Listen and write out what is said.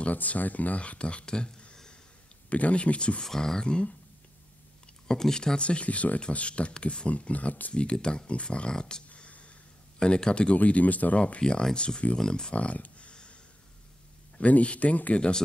Unserer Zeit nachdachte, begann ich mich zu fragen, ob nicht tatsächlich so etwas stattgefunden hat wie Gedankenverrat, eine Kategorie, die Mr. Robb hier einzuführen empfahl. Wenn ich denke, dass